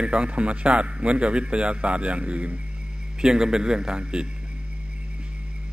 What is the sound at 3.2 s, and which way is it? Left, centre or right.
A man's voice, centre.